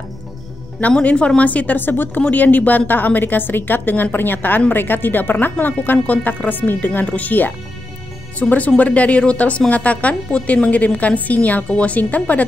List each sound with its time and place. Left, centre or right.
1.0 s a woman's voice: centre